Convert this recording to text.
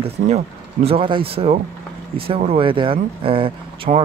것은요, 문서가 다 있어요. 이 세월호에 대한 정확.